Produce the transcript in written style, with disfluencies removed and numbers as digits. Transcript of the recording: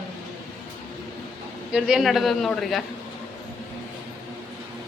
ಇವ್ರದ್ದೇನು ನಡ್ದದ ನೋಡ್ರಿ ಈಗ.